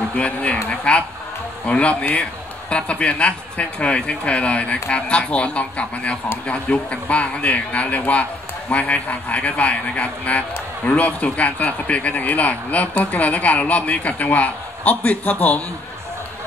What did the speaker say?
ด้วยนั่นเองนะครับ รอบนี้สลับสับเปลี่ยนนะเช่นเคยเช่นเคยเลยนะครับ ครับผม ก็ต้องกลับมาแนวของย้อนยุคกันบ้างนั่นเองนะเรียกว่าไม่ให้ห่างหายกันไปนะครับนะร่วมสู่การสลับสับเปลี่ยนกันอย่างนี้เลยเริ่มต้นกันเลยแล้วกันรอบนี้กับจังหวะ ออฟบิทครับผม